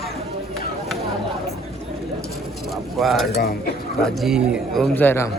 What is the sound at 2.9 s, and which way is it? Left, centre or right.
Speech, centre.